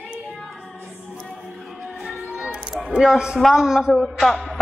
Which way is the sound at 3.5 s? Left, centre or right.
Centre.